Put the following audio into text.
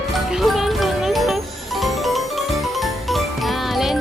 เข้าบ้านพักแล้วครับ เล่น